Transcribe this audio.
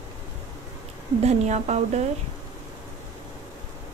धनिया पाउडर।